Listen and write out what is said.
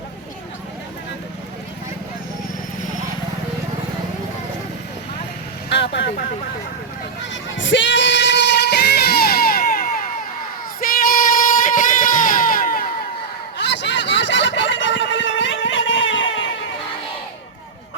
ఆపండి. ఆశాల. వెంటనే.